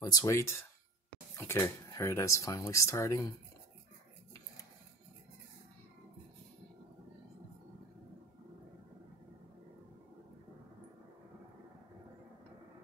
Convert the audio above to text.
Let's wait. Okay, here it is, finally starting.